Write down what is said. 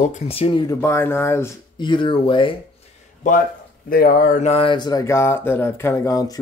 Continue to buy knives either way, but they are knives that I got that I've kind of gone through.